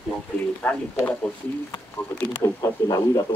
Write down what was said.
Que nadie espera por ti, porque tienes que buscarte la vida.